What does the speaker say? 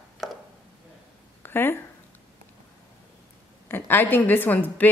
Okay. And I think this one's big.